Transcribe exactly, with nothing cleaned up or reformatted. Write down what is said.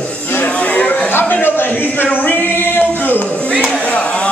How many know that he's been real good?